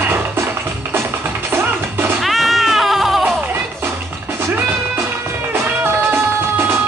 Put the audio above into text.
Ow! 終了。